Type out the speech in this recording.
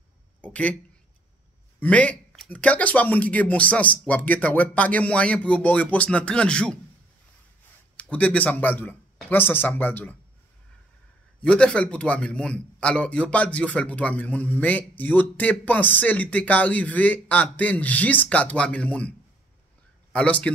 Ok. Men, kèlkeswa moun ki gen bon sans, w ap gentan wè pa gen mwayen pou yo ba w repons nan 30 jou. Koute byen sa m pral di w la. Pran sans sa m pral di w la. Yo te fè l pou 3000 moun. Alò, yo pa di yo fè l pou 3000 moun, men yo te panse li te ka rive atenn jiska 3000 moun. Alòske.